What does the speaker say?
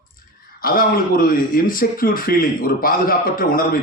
அது அவங்களுக்கு ஒரு இன்செக்யூர்ட் ஃபீலிங், ஒரு பாதுகாப்பற்ற உணர்வை.